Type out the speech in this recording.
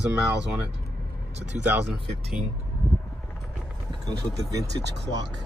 Miles on it. It's a 2015. It comes with the vintage clock.